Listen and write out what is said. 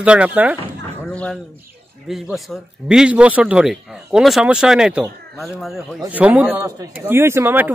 ধরেন আপনারা? অনুমান 20 বছর। 20 বছর ধরে কোনো সমস্যা হয় নাই তো? মাঝে মাঝে হয়েছে। সমুদ্র কি হয়েছে মামা একটু?